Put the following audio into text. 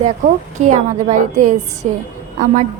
দেখো কে আমাদের বাড়িতে এসছে, আমার।